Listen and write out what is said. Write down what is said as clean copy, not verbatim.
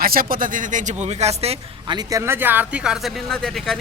अशा पद्धतीने त्यांची भूमिका असते आणि त्यांना ज्या आर्थिक अडचणींना त्या ठिकाणी.